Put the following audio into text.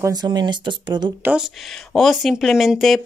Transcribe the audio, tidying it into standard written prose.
Consumen estos productos o simplemente.